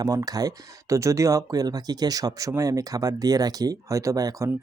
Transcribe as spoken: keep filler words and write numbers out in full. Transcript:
কেমন খায়। তো যদিও কোয়েল পাখিকে সবসময় আমি খাবার দিয়ে রাখি, হয়তোবা এখন।